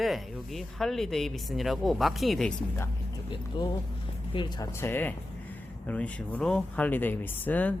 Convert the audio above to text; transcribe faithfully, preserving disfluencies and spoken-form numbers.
여기 할리 데이비슨이라고 마킹이 되어 있습니다. 이쪽에 또 휠 자체에 이런 식으로 할리 데이비슨.